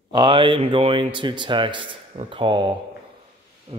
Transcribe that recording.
I am going to text or call.